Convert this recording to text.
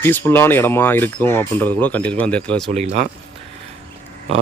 பீஸ்ஃபுல்லான இடமா இருக்கும் அப்படின்றது கூட கண்டிப்பாக அந்த இடத்துல சொல்லிக்கலாம்.